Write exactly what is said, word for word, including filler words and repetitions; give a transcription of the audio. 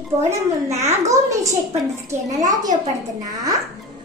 இப்போ நம்ம mango milk shake பண்ணுறதுக்கு என்னெல்லாம் தேவைப்படுதுன்னா,